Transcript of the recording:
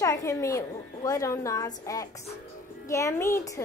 I can meet Lil Nas X. Yeah, me too.